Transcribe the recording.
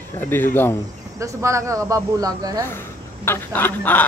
शादीशुदा हूँ। 10 बालक का बाबू लागा है।